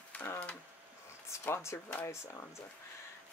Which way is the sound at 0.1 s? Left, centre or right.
Centre.